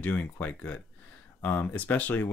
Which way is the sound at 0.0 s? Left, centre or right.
Left.